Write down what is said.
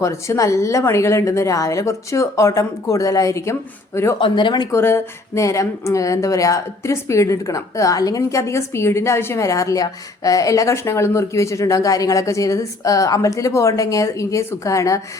കുറച്ച് നല്ല പണികളുണ്ടെന്ന്. രാവിലെ കുറച്ച് ഓട്ടം കൂടുതലായിരിക്കും. ഒരു 1.5 മണിക്കൂർ നേരം എന്താ പറയുക, ഇത്തിരി സ്പീഡ് എടുക്കണം. അല്ലെങ്കിൽ എനിക്കധികം സ്പീഡിന്റെ ആവശ്യം വരാറില്ല. എല്ലാ കഷ്ണങ്ങളും നുറുക്കി വെച്ചിട്ടുണ്ടാകും. കാര്യങ്ങളൊക്കെ ചെയ്തത് അമ്പലത്തിൽ പോകണ്ടെങ്കിൽ എനിക്ക് സുഖമാണ്.